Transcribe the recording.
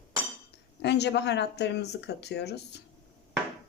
Önce baharatlarımızı katıyoruz.